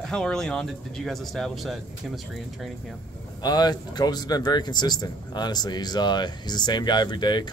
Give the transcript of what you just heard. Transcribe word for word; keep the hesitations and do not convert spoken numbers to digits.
How early on did, did you guys establish that chemistry in training camp? Uh, Cobes has been very consistent, honestly. He's uh, he's the same guy every day.